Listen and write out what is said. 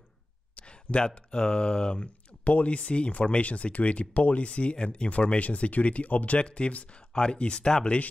that policy, information security policy and information security objectives are established.